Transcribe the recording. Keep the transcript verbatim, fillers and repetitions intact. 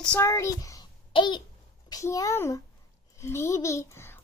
It's already eight P M Maybe.